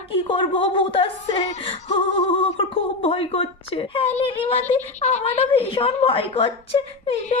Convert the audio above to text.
কি করবো, ভূত আসছে। ও, আমার খুব ভয় করছে। হ্যাঁ লিলিমাদি, আমারও ভীষণ ভয় করছে, ভীষণ।